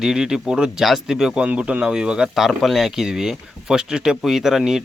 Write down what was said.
DDT powder ಜಾಸ್ತಿ ಬೇಕು ಅಂದ್ಬಿಟ್ಟು ನಾವು ಇವಾಗ ತಾರ್ಪಲ್ನೇ ಹಾಕಿದ್ವಿ. ಫಸ್ಟ್ ಸ್ಟೆಪ್ಪು ಈ ಥರ ನೀಟ್.